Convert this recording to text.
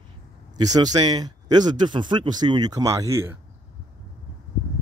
You see what I'm saying? There's a different frequency when you come out here.